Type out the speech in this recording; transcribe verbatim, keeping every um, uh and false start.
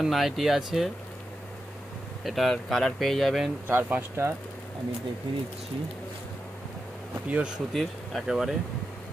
Nightie আছে, এটার colour পেয়ে যাবেন চার পাঁচটা, আমি দেখিয়ে দিচ্ছি। পিওর সুতির একেবারে।